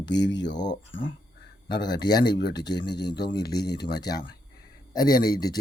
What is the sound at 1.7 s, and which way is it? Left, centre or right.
Speech, centre.